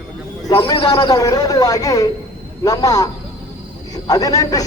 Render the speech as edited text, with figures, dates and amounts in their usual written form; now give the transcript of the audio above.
ಸಂವಿಧಾನದ ವಿರೋಧವಾಗಿ ನಮ್ಮ 18.